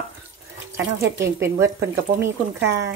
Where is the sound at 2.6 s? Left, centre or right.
Right.